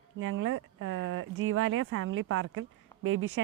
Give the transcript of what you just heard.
ഞങ്ങൾ ജീവാലയ ഫാമിലി പാർക്കിൽ ബേബി.